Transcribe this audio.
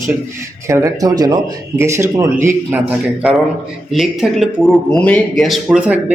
অবশ্যই খেয়াল রাখতে হবে যেন গ্যাসের কোনো লিক না থাকে, কারণ লিক থাকলে পুরো রুমে গ্যাস পড়ে থাকবে।